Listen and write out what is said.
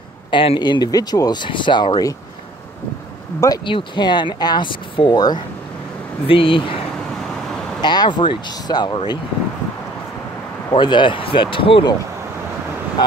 an individual's salary, but you can ask for the average salary or the total.